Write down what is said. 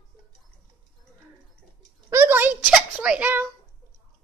Really gonna eat chips right now?